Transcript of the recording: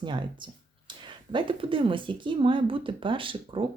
Давайте подивимось, який має бути перший крок.